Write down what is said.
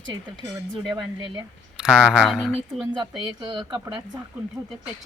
इथं ठेवत जुड्या बांधलेल्या. हा हा पाणी निथळून जातं, एक कपडा झाकून ठेवते. त्याच्या.